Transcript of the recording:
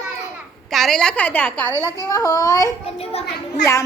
કારેલા ખાધા. કારેલા કેવા હોય? લાંબા.